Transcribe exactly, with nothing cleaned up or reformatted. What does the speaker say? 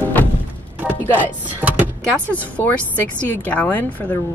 You guys, gas is four sixty a gallon for the